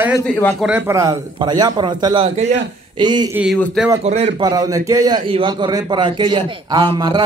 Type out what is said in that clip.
Este y va a correr para allá, para donde está la de aquella, y usted va a correr para donde aquella y va a correr para aquella a amarrar.